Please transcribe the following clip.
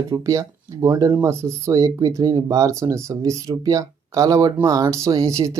રૂપિયા, ગોંડલમાં 621થી લઈને 1226 રૂપિયા, કાલાવડમાં 880.